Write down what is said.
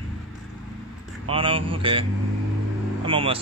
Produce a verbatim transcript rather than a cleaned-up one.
Mono, okay. I'm almost.